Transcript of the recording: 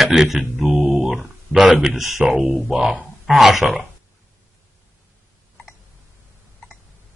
نقلة الدور، درجة الصعوبة 10.